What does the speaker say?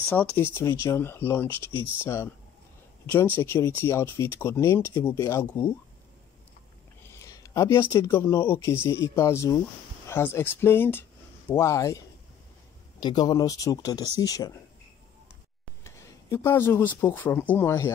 Southeast region launched its joint security outfit codenamed Ebube Agu. Abia State Governor Okezie Ikpeazu has explained why the governors took the decision. Ikpeazu, who spoke from Umuahia,